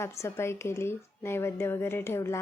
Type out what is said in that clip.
साफसफाई केली, नैवेद्य वगैरे ठेवला.